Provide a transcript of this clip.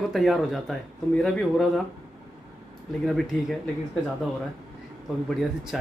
वो तैयार हो जाता है। तो मेरा भी हो रहा था, लेकिन अभी ठीक है, लेकिन इसका ज़्यादा हो रहा है। तो अभी बढ़िया से चाय।